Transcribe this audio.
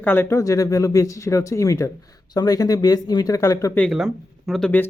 Collector, যেটা value বেশি সেটা হচ্ছে ইমিটার। সো আমরা এখান থেকে base, emitter, collector পেয়ে গেলাম। আমরা তো বেস।